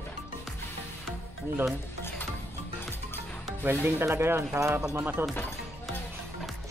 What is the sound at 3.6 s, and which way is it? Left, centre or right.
Speech, right.